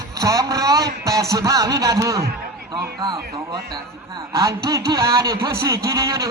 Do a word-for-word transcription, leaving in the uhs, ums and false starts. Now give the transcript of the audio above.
สองร้อยแปดสิบห้า วินาที ตองเก้าสองร้อยแปดสิบห้า อันที่ที่อานี่คือสี่จีดีอยู่นี่.